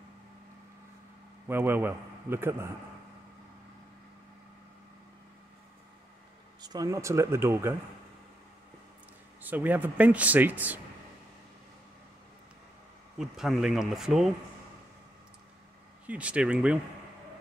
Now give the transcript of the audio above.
Well, well, well, look at that. Just trying not to let the door go. So we have a bench seat, wood panelling on the floor, huge steering wheel.